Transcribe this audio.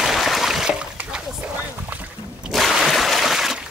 What is strong?